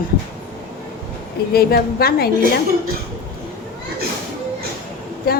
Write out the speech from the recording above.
এই যে এইভাবে বানাই নিলাম।